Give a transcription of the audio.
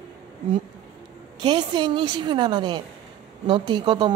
京成西船まで乗っていこうと思